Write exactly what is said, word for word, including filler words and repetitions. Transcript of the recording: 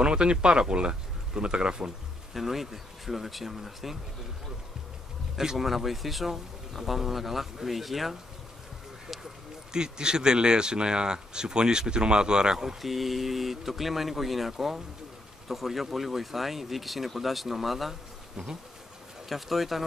Ονόματα είναι πάρα πολλά των μεταγραφών. Εννοείται, η φιλοδοξία μου είναι αυτή. Εύχομαι να βοηθήσω, να πάμε όλα καλά, με υγεία. Τι, τι σε δελέασε να συμφωνήσεις με την ομάδα του Αράχου; Ότι το κλίμα είναι οικογενειακό, το χωριό πολύ βοηθάει, η διοίκηση είναι κοντά στην ομάδα Mm-hmm. και αυτό ήταν.